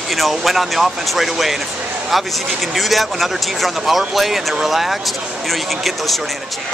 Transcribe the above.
You know, went on the offense right away. And obviously if you can do that when other teams are on the power play and they're relaxed, you know, you can get those shorthanded chances.